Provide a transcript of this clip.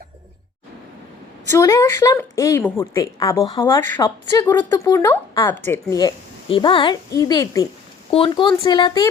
চলে আসলাম এই মুহূর্তে আবহাওয়ার সবচেয়ে গুরুত্বপূর্ণ আপডেট নিয়ে। এবার ঈদের দিন কোন কোন জেলাতে